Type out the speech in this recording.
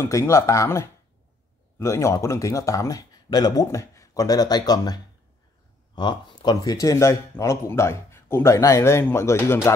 Đường kính là 8 này. Lưỡi nhỏ có đường kính là 8 này. Đây là bút này, còn đây là tay cầm này. Đó, còn phía trên đây nó là cụm đẩy. Cụm đẩy này lên mọi người chỉ cần gạt.